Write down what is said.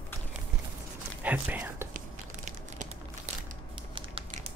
Headband.